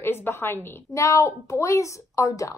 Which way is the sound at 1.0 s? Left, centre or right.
Left.